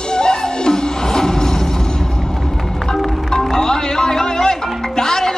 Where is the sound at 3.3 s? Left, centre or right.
Centre.